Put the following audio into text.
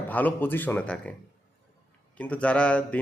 ভালো পজিশনে থাকে। কিন্তু যারা দিন